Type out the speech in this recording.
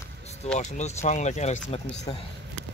Usti boshimiz chang, lekin aralashtirmatmaysizlar.